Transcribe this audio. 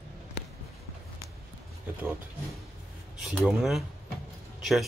Это вот съемная часть.